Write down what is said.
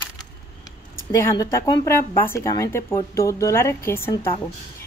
Dejando esta compra básicamente por $2 que centavos.